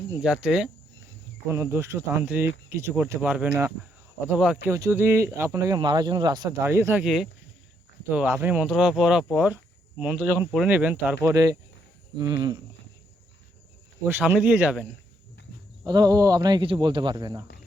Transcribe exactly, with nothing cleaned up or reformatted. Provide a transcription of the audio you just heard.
যাতে কোনো দুষ্ট তান্ত্রিক কিছু করতে পারবে না, অথবা কেউ যদি আপনাকে মারার জন্য রাস্তায় দাঁড়িয়ে থাকে, তো আপনি মন্ত্র পড়ার পর মন্ত্র যখন পড়ে নেবেন, তারপরে ওর সামনে দিয়ে যাবেন, অথবা ও আপনাকে কিছু বলতে পারবে না।